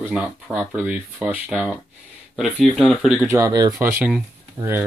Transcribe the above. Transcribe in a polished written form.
Was not properly flushed out. But if you've done a pretty good job air flushing or air